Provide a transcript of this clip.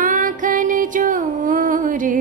माखन चोर।